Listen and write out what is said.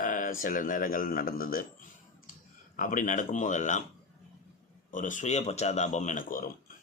சில நேரங்கள் நடந்தது. அப்படி நடக்கும்போதெல்லாம் ஒரு சுய பச்சாதாபம் எனக்கு வரும்.